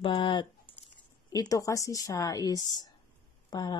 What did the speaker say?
But, ito kasi siya is para